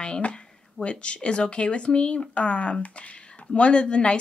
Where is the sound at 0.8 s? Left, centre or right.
Left.